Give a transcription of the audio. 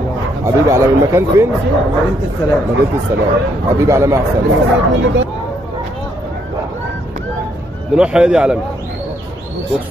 حبيبي عالمي. المكان فين؟ مدينة السلام. مدينة السلام. حبيبي عالمي أحسن. دي نوعها إيه دي يا عالمي؟